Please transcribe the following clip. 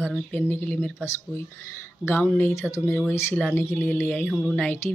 घर में पहनने के लिए मेरे पास कोई गाउन नहीं था तो मैं वही सिलाने के लिए ले आई। हम लोग नाइटी।